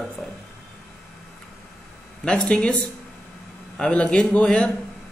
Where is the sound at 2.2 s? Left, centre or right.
Centre.